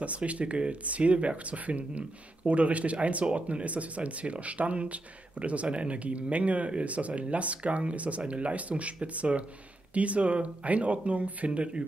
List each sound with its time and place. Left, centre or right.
0.0 s speech: right